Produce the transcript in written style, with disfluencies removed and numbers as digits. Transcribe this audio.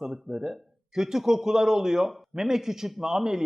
Hastalıkları, kötü kokular oluyor. Meme küçültme ameliyatı.